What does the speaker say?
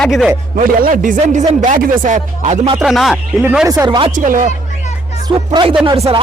ಇದೆ ನೋಡಿ, ಎಲ್ಲ design design bag ಇದೆ ಸರ್. ಅದು ಮಾತ್ರನಾ? ಇಲ್ಲಿ ನೋಡಿ ಸರ್, ವಾಚ್ಗಳು ಸೂಪರ್ ಆಗಿದೆ ನೋಡಿ ಸರ್.